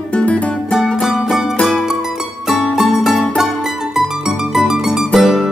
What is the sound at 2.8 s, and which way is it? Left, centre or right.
Music, centre.